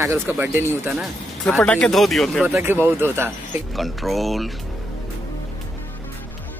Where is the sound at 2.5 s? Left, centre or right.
Centre.